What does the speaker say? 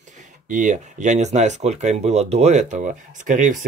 И я не знаю, сколько им было до этого. Скорее всего,